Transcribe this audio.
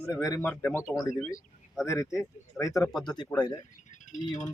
ಅಂದರೆ ವೇರಿಮಾರ್ಕ್ ಡೆಮೋ ತೊಗೊಂಡಿದ್ದೀವಿ. ಅದೇ ರೀತಿ ರೈತರ ಪದ್ಧತಿ ಕೂಡ ಇದೆ. ಈ ಒಂದು.